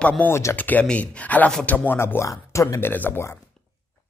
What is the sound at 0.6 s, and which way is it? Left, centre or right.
Speech, left.